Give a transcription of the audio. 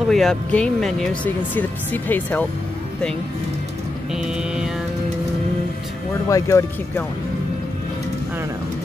The way up, game menu, so you can see the CPace help thing. And where do I go to keep going? I don't know.